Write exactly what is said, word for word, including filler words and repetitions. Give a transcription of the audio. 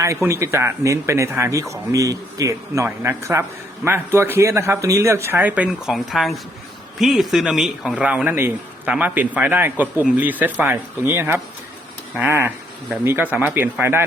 พวกนี้ก็จะเน้นไปในทางที่ของมีเกรดหน่อยนะครับ มาตัวเคสนะครับ ตัวนี้เลือกใช้เป็นของทาง พี่ซึนามิของเรานั่นเอง สามารถเปลี่ยนไฟล์ได้กดปุ่ม reset ไฟล์ตรงนี้นะครับ อ่าแบบนี้ก็สามารถเปลี่ยนไฟล์ได้